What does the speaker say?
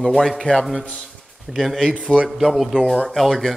The white cabinets, again, 8-foot, double door, elegant.